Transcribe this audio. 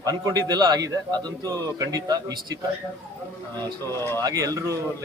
ಅನ್ಕೊಂಡಿದ್ದೆಲ್ಲ ಆಗಿದೆ, ಅದಂತೂ ಖಂಡಿತ ನಿಶ್ಚಿತ. ಸೊ ಹಾಗೆ ಎಲ್ಲರೂ.